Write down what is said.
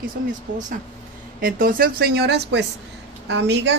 Que hizo mi esposa. Entonces, señoras, pues, amigas.